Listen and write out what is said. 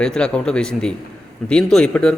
రైతుల అకౌంట్లో వేసింది. దీంతో ఇప్పటివరకు.